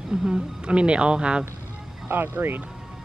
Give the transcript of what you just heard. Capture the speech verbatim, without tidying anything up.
Mm-hmm. I mean, they all have. Oh, agreed.